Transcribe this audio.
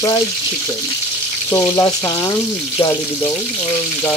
Fried chicken. So, lasang Jollibee daw or.